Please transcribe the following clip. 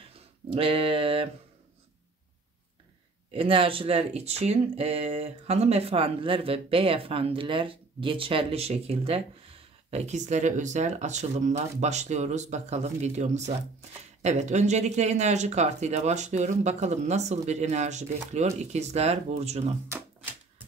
Enerjiler için hanımefendiler ve beyefendiler geçerli şekilde ikizlere özel açılımla başlıyoruz. Bakalım videomuza. Evet, öncelikle enerji kartıyla başlıyorum. Bakalım nasıl bir enerji bekliyor İkizler Burcu'nu.